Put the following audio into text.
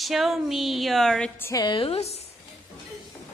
Show me your toes.